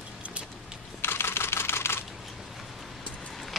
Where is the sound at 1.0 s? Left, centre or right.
Left.